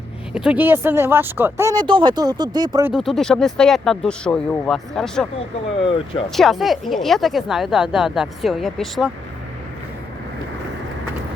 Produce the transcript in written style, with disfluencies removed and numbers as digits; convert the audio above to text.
І тоді, якщо не важко, та я не довго туди пройду, туди, щоб не стояти над душою у вас. Хорошо? Где-то около часа. Час, я так і знаю, да. Все, я пішла.